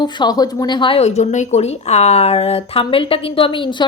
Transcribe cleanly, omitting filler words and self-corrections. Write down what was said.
খুব সহজ মনে হয়, ওই জন্যই করি। আর থাম্বনেলটা কিন্তু আমি ইনশট।